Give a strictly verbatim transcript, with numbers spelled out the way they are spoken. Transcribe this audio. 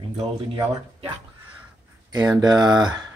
Green, gold, and yeller. Yeah. And uh,